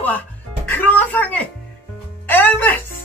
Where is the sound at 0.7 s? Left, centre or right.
Centre.